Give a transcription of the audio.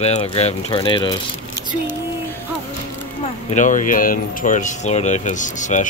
Alabama grabbing tornadoes. You know we're getting towards Florida because Smash.